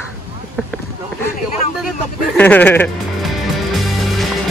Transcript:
வந்ததே தப்பு.